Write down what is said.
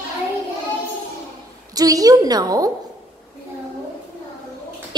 Do you know? No.